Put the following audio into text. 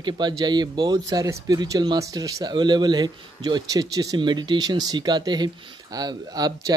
के पास जाइए, बहुत सारे spiritual masters available है जो अच्छे अच्छे से मेडिटेशन सिखाते हैं। आप चाहे।